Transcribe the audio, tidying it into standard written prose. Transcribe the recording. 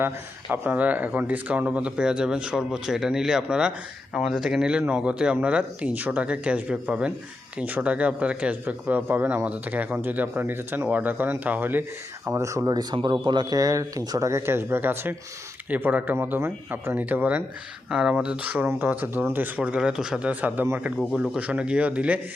আপনারা এখন ডিসকাউন্টের মধ্যে পেয়ে যাবেন সর্বোচ্চ। এটা নিলে আপনারা আমাদের থেকে নিলে নগদে আপনারা 300 টাকা ক্যাশব্যাক পাবেন। 300 টাকা আপনারা ক্যাশব্যাক পাবেন আমাদের থেকে। এখন যদি আপনারা নিতে চান, অর্ডার করেন, তাহলে আমাদের 16 ডিসেম্বর উপলক্ষে 300 টাকা ক্যাশব্যাক আছে। এই প্রোডাক্টের মাধ্যমে আপনারা নিতে পারেন। আর আমাদের শোরুমটা হচ্ছে দুরন্ত sports gallery, Tushardhara, Saddam market. Google লোকেশনে গিয়েও দিলে।